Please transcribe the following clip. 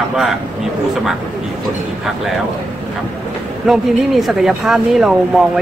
ว่ามีผู้สมัครกี่คนกี่พรรคแล้วครับ โรงพิมพ์ที่มีศักยภาพนี่เรามองไว้